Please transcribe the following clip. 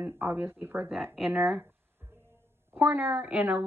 Obviously for the inner corner and a